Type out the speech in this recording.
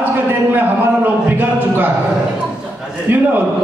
आज के डेट में हमारा लोग बिगड़ चुका है। You know.